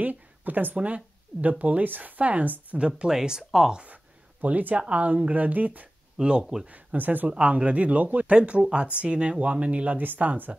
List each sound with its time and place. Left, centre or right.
0.0 s a sound: right
0.7 s speech: right
2.8 s speech: centre
3.9 s speech: right
6.1 s speech: centre
6.7 s speech: right
7.2 s speech: right
8.4 s speech: right